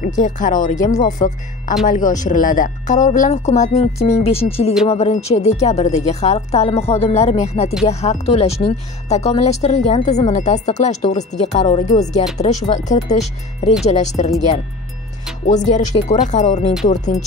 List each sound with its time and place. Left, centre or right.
0.2 s speech: left
15.4 s speech: left